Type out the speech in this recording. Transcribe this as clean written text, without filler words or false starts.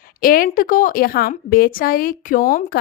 And co യഹാം ബേച്ചാരി ക്യോം.